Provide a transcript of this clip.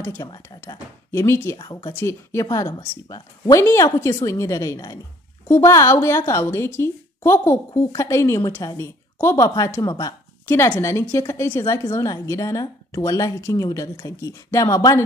Take matata. Ya miƙe a haukace ya fara masifa. Wai niyya kuke so in yi da raina ne? Ku ba a aure aka aure ki? Ko ku kaɗai ne mutane? Ko ba Fatima ba? Kina tunanin ke kaɗai ce zaki zauna a gidana? To wallahi kin yaudari kanki. Dama bani.